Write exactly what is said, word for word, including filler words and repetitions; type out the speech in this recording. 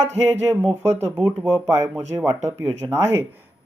हे जे मोफत बूट व पायमोजे वाटप योजना आहे.